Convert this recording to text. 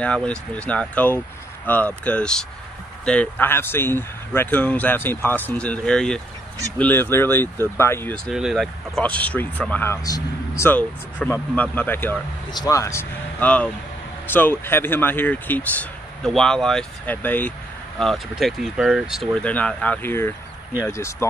Now when it's not cold, because I have seen raccoons, I have seen possums in the area. We live literally, the bayou is literally like across the street from my house. So from my backyard, it's flies. So having him out here keeps the wildlife at bay, to protect these birds to where they're not out here, you know, just